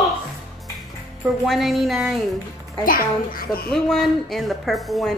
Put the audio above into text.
For $1.99, I found the blue one and the purple one.